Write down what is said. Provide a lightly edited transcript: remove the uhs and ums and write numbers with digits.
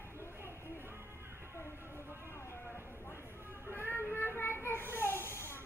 Mamma, guarda questa.